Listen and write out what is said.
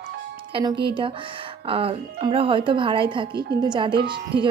কেন কি এটা আমরা হয়তো ভাড়ায় থাকি, কিন্তু যাদের।